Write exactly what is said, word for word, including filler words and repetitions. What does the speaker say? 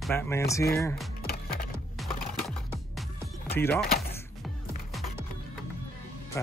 Batman's here. Feet off.